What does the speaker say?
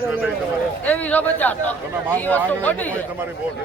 2350. એ વસ્તુ ખોટી છે. તમારી બોટ.